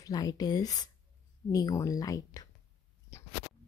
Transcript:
Light is neon light.